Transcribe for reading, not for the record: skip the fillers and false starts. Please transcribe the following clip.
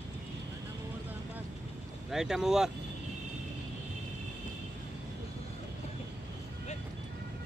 Right arm over.